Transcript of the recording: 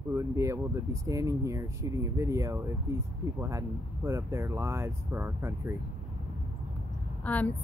We wouldn't be able to be standing here shooting a video if these people hadn't put up their lives for our country.